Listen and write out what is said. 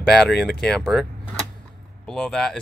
Battery in the camper. Below that is